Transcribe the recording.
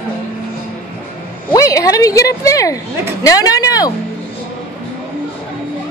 Wait, how did he get up there? No, no, no.